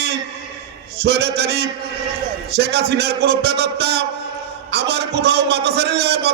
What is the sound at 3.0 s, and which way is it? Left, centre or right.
A man's voice, right.